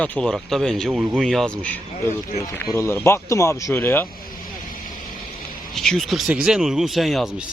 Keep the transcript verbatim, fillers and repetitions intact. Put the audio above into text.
Fiyat olarak da bence uygun yazmış öbür Toyota Corolla'lara. Baktım abi şöyle ya. iki yüz kırk sekiz en uygun sen yazmışsın.